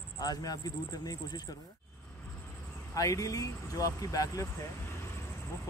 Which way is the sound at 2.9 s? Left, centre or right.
Left.